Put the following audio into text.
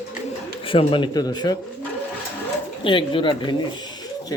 সম্মানিত দর্শক, এক জোড়া ডেনিশ।